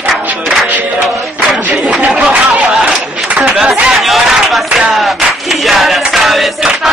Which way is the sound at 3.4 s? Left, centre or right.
Centre.